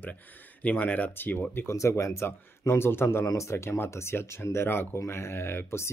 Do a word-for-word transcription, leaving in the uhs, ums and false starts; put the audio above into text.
Rimanere attivo. Di conseguenza non soltanto la nostra chiamata si accenderà come possibile.